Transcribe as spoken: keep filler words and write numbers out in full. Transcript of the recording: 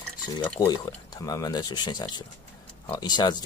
所以要过一会儿，它慢慢的就渗下去了。好，一下子。